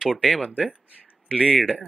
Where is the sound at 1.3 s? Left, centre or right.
Right.